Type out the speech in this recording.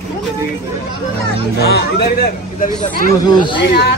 And shoes.